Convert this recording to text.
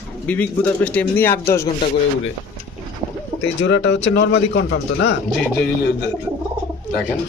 বিবিক Budapest এমনি 8-10 ঘন্টা করে উড়ে। তো এই জোড়াটা হচ্ছে নর্মাদি কনফার্ম তো না? জি জি, দেখেন।